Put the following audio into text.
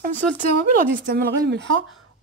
بالنسبة للتوابل غادي نستعمل غير الملحة.